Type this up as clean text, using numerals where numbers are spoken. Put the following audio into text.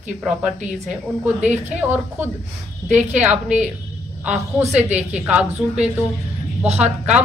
की प्रॉपर्टीज़ हैं, उनको देखें और ख़ुद देखें, अपने आँखों से देखें। कागज़ों पे तो बहुत कम।